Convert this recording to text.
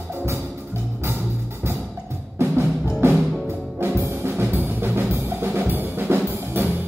(no speech)